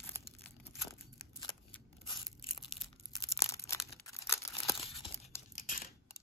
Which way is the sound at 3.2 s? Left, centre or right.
Centre.